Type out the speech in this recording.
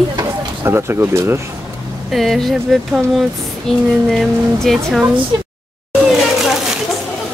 A dlaczego bierzesz? Żeby pomóc innym dzieciom.